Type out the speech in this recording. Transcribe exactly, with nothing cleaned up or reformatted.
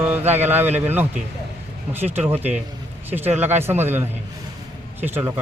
जागेला अवेलेबल नव्हते. मग सिस्टर होते, सिस्टरला काय समजलं नाही सिस्टर लोकांना.